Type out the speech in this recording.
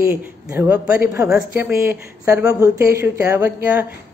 ध्रुवपरिभवश्च मे सर्वभूतेषु च अवज्ञा।